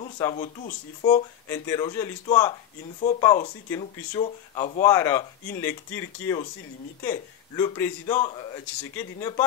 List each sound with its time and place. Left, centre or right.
0.0 s speech: centre